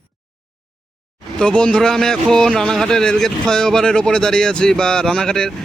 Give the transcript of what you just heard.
তো বন্ধুরা, আমি এখন রানাঘাটের রেলগেট ফ্লাইওভারের ওপরে দাঁড়িয়ে আছি, বা রানাঘাটের।